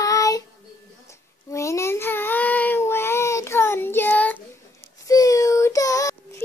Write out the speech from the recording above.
When and I went on you feel the.